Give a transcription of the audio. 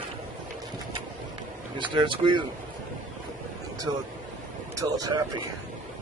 You start squeezing until it's happy.